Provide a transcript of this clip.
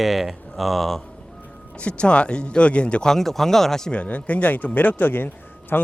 시청 여기 이제 관광을 하시면은 굉장히 좀 매력적인.